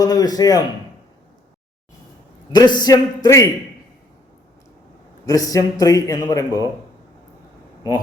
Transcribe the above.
വിഷയം ദൃശ്യം 3. ദൃശ്യം 3 എന്ന് പറയുമ്പോൾ.